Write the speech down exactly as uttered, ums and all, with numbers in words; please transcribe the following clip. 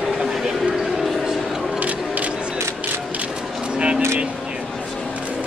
看这边，谢谢。看这边，谢谢。